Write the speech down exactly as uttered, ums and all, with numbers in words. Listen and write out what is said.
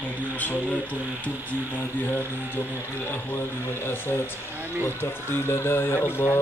صلاة تنجينا بها من جميع الأهوال والآفات وتقضي لنا يا الله.